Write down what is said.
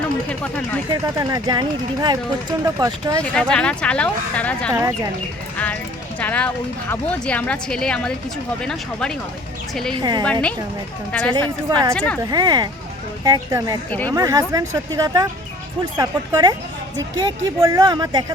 মুখের কথা নয়। মুখের কথা না, জানি দিদি ভাই, প্রচন্ড কষ্ট হয় সবারই। সেটা যারা চালাও তারা জানো। তারা জানে। আর যারা ওই ভাবো যে আমরা ছেলে আমাদের কিছু হবে না, সবারই হবে। ছেলে ইউটিউবার নেই? একদম একদম। ছেলে তারা success পাচ্ছে না? ইউটিউবার আছে তো, হ্যাঁ, একদম একদম। আমার এটাই বলবো। হাজব্যান্ড সত্যি কথা ফুল সাপোর্ট করে, যে কে কি বললো আমার দেখা।